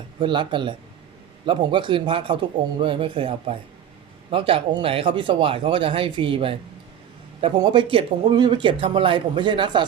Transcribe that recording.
เพื่อนรักกันแหละ แล้วผมก็คืนพระเขาทุกองค์ด้วยไม่เคยเอาไป นอกจากองค์ไหนเขาพิศวาสเขาก็จะให้ฟรีไป แต่ผมเอาไปเก็บผมก็ไม่รู้จะไปเก็บทำอะไร ผมไม่ใช่นักสะ